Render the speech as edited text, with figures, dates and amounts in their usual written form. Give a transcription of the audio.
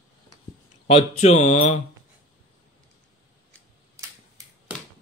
அச்சோ.